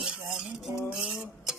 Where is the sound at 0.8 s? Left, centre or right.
Centre.